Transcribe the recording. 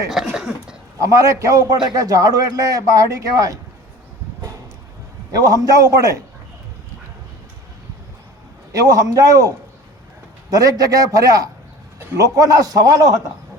અમારે કહેવું પડે કે ઝાડુ એટલે બાહડી કહેવાય, એવું સમજાવવું પડે. એવું સમજાયું. દરેક જગ્યાએ ફર્યા, લોકોના સવાલો હતા.